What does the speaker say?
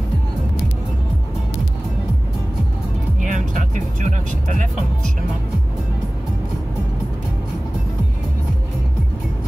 Nie wiem, czy na tych dziurach się telefon utrzyma.